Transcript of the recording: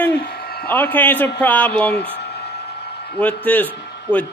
All kinds of problems with this, with